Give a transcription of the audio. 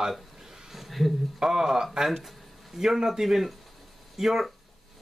Oh, and you're not even... You're...